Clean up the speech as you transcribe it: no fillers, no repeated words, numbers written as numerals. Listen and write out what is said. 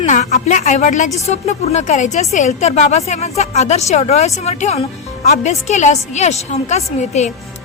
आपल्या आईवडिलांचे स्वप्न पूर्ण करायचे असेल तर बाबासाहेबांचा आदर्श डोळ्यासमोर ठेवून अभ्यास केल्यास यश हमखास मिळते.